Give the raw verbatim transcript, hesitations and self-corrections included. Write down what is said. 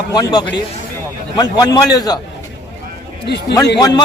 Phone પકડી, મને phone મળ્યો છે, મને ફોન.